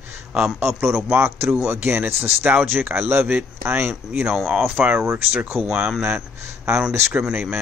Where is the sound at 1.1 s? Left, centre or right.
Right.